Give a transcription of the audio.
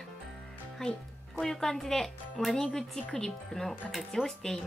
はい、こういう感じでワニ口クリップの形をしてい